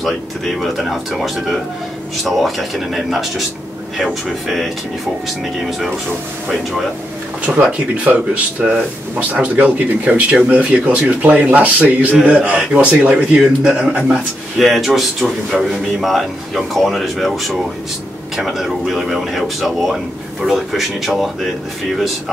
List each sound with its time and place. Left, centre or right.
0.6 s a man's voice: centre
6.5 s a man's voice: centre
7.5 s a man's voice: centre
8.1 s speech: right
13.4 s a man's voice: centre
13.7 s speech: right
14.6 s a man's voice: centre